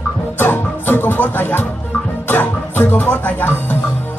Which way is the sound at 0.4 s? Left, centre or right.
Left.